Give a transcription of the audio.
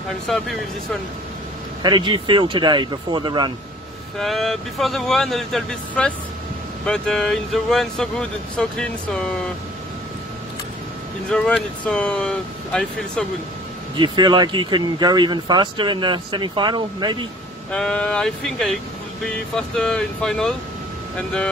I'm so happy with this one. How did you feel today before the run? Before the run, a little bit stressed, but in the run so good, so clean, so in the run I feel so good. Do you feel like you can go even faster in the semi-final, maybe? I think I could be faster in final, and